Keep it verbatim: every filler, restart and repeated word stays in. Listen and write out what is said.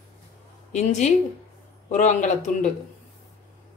இஞ்சி ஒரு அங்கல துண்டு.